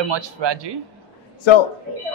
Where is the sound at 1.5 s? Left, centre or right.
Left.